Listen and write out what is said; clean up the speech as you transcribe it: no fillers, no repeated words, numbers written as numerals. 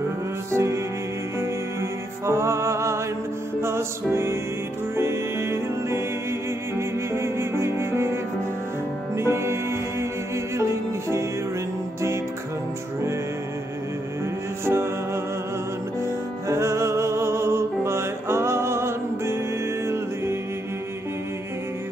Mercy find a sweet relief. Kneeling here in deep contrition, help my unbelief.